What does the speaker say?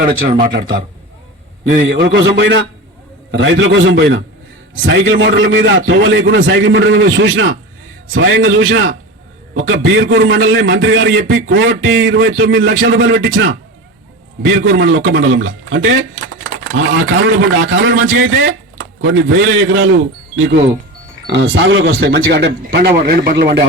వచ్చిన మాట్లాడతారు. నేను ఎవరి కోసం పోయినా? రైతుల కోసం పోయినా. సైకిల్ మోటార్ల మీద తోవ లేకున్నా సైకిల్ మోటార్ల మీద చూసినా, స్వయంగా చూసినా. ఒక బీర్కూరు మండలిని మంత్రి గారు చెప్పి 1,29,00,000 రూపాయలు పెట్టించిన బీర్కూరు మండలం ఒక్క మండలంలో. అంటే ఆ కాలువలో ఆ కాలువలు మంచిగా అయితే కొన్ని వేల ఎకరాలు నీకు సాగులోకి వస్తాయి మంచిగా. అంటే రెండు పంటలు పండే.